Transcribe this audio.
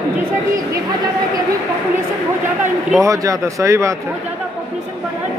जैसा कि देखा जा रहा है कि अभी पॉपुलेशन बहुत ज़्यादा इंक्रीज, बहुत ज़्यादा, सही बात है, बहुत ज़्यादा पॉपुलेशन बढ़ रहा है।